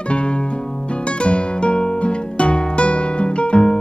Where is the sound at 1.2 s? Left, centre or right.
Left.